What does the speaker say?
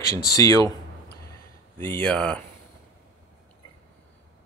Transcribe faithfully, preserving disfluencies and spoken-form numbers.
Seal. The uh,